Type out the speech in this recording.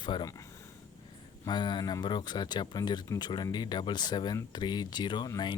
Form. మా number ఒకసారి చెప్పడం జరుగుతుంది చూడండి, 77309.